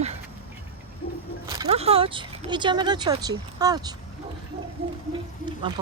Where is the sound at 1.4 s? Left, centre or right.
Centre.